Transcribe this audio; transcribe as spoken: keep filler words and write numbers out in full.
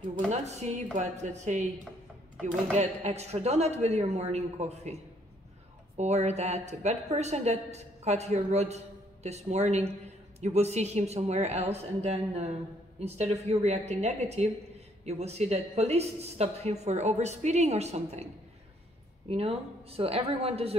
You will not see, but let's say you will get extra donut with your morning coffee. Or that bad person that cut your road this morning, you will see him somewhere else, and then uh, instead of you reacting negative, you will see that police stopped him for overspeeding or something. You know? So everyone deserves.